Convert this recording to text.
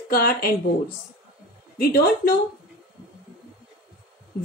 Cart and boards. We don't know.